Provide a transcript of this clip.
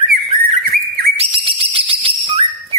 (no speech)